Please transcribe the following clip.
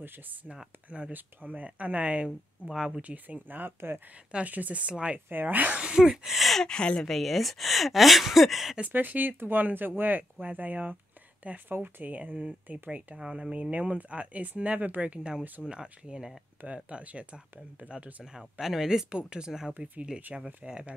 Was just snap and I'll just plummet. I know, why would you think that? But that's just a slight fear I have with elevators, especially the ones at work where they're faulty and they break down. I mean, no one's, it's never broken down with someone actually in it, but that's yet to happen. But that doesn't help. But anyway, this book doesn't help if you literally have a fear of